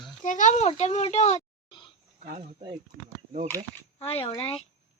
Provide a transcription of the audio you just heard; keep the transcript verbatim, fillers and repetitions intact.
ते का मोठे मोठे होत. काय होता एक? ओके. हा, एवढा आहे.